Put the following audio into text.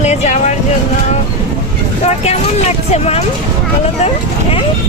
যাওয়ার জন্য। তোমার কেমন লাগছে মাম, বলো তো? হ্যাঁ।